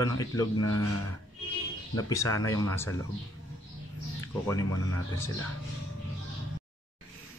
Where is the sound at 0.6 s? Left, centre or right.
Left.